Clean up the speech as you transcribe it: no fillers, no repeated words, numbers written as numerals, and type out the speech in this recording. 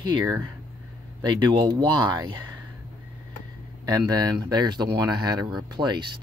Here, they do a Y. And then there's the one I had to replace.